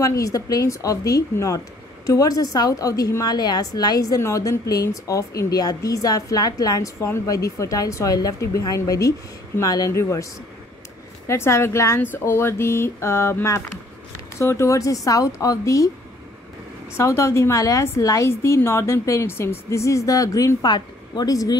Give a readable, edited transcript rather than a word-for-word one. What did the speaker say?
One is the plains of the north. Towards the south of the Himalayas lies the northern plains of India. These are flat lands formed by the fertile soil left behind by the Himalayan rivers. Let's have a glance over the map. So towards the south of the Himalayas lies the northern plain, it seems. This is the green part. What is green?